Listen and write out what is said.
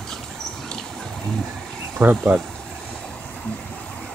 Prabhupada.